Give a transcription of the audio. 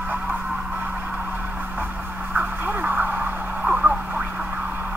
勝てるのか、このお人。